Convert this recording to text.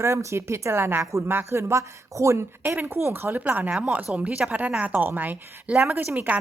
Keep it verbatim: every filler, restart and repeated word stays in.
เริ่มคิดพิจารณาคุณมากขึ้นว่าคุณเอ๊ะเป็นคู่ของเขาหรือเปล่านะ เหมาะสมที่จะพัฒนาต่อไหม และมันก็จะมีการ